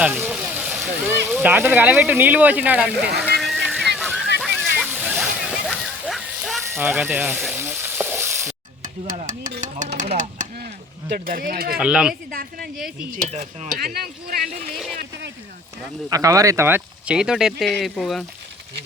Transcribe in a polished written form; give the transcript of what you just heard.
దాంతో కలబెట్టు, నీళ్ళు పోసినాడు అందుకే. అంతే. అల్లం. దర్శనం చేసి అన్నం కూర అండు. ఆ కవర్ ఎత్తావా? చేయితోటి ఎత్తే అయిపోగా.